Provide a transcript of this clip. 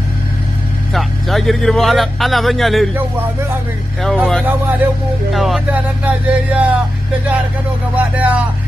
Ta, sha girgirbo, Allah sanya alheri. Yawwa, amin amin. Yawwa. Assalamu alaikum. Yawwa. Mutanen Najeriya da jihar Kano gaba ɗaya.